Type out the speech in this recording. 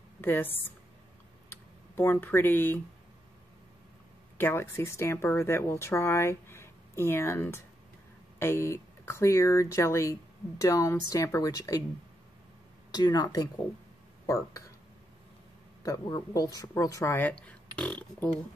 This Born Pretty Galaxy stamper that we'll try, and a clear jelly dome stamper, which I do not think will work, but we'll try it. We'll